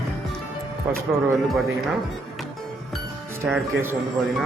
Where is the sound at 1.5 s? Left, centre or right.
Centre.